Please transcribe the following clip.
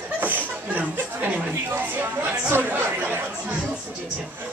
You know, anyway, sort of it's a detail.